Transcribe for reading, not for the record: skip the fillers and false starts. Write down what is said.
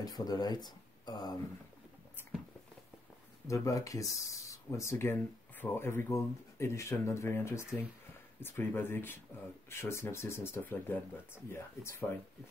For the light. The back is, once again, for Evergold edition, not very interesting. It's pretty basic, short synopsis and stuff like that, but yeah, it's fine.